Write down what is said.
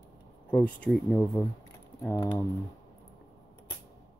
Pro Street Nova.